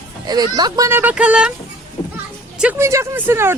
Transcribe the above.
Evet, bak bana bakalım. Çıkmayacak mısın oradan?